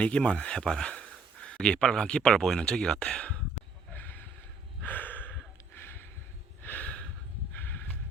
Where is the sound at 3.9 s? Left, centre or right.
Left.